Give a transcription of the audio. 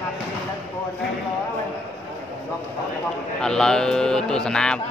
ឥឡូវទស្សនា។